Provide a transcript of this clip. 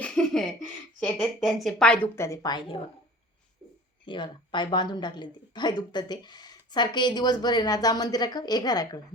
शेट आहेत, त्यांचे पाय दुखतात ते पाय. हे बघा, हे बघा, पाय बांधून टाकले ते, पाय दुखतात ते सारखे. दिवसभर आहे ना, जा मंदिराकडं, हे घराकडं.